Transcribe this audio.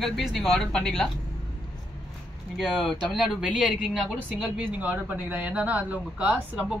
Single piece நீங்கள் order பண்ணிக்கலாம். நீங்கள் தமிழ்நாடு வெளியே இருக்கிறீங்கன்னா கூட சிங்கிள் பீஸ் நீங்கள் ஆர்டர் பண்ணிக்கலாம். என்னன்னா அதில் உங்கள் காசு ரொம்ப.